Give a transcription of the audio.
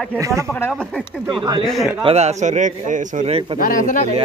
खेत वाला पकड़ेगा पता, सुरेख पतंग।